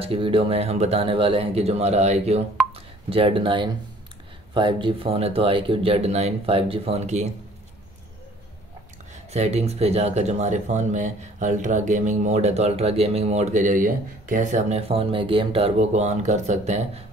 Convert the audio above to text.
आज की वीडियो में हम बताने वाले हैं कि जो हमारा iQOO Z9 5G phone है, तो iQOO Z9 5G phone की सेटिंग्स पे जाकर जो हमारे फ़ोन में ultra gaming mode है, तो ultra gaming mode के ज़रिए कैसे अपने फ़ोन में गेम टर्बो को ऑन कर सकते हैं।